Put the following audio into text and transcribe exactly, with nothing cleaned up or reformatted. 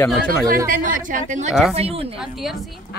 Anoche no llovió. Antenoche, antenoche ¿Ah? Fue lunes. Antier sí.